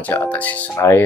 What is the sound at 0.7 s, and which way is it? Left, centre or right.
Speech, left.